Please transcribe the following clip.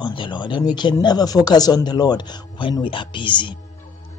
On the Lord. And we can never focus on the Lord when we are busy.